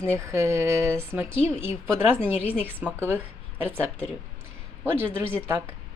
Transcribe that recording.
Смаків і в подразненні різних смакових рецепторів. Отже, друзі, так.